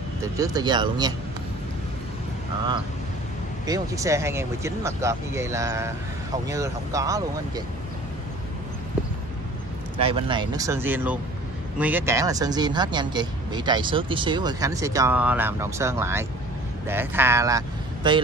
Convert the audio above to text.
Từ trước tới giờ luôn nha. Đó. Kiếm một chiếc xe 2019 mà cọp như vậy là hầu như là không có luôn anh chị. Đây bên này nước sơn zin luôn, nguyên cái cản là sơn zin hết nha anh chị. Bị trầy xước tí xíu rồi Khánh sẽ cho làm đồng sơn lại để thà là tuy.